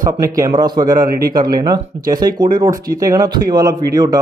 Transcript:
अपने कैमरास वगैरह रेडी कर लेना, जैसे ही कोडी रोड्स जीतेगा ना तो ये वाला वीडियो।